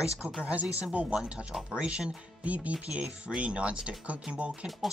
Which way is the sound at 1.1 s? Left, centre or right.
Right.